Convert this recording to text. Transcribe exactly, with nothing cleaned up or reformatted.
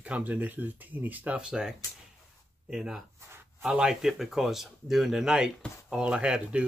It comes in this little teeny stuff sack, and uh, I liked it because during the night, all I had to do